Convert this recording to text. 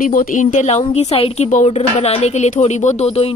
बहुत ईंटें लाऊंगी साइड की बॉर्डर बनाने के लिए, थोड़ी बहुत 2-2।